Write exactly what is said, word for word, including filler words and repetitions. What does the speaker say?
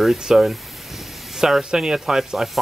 Root zone. Sarracenia types I find.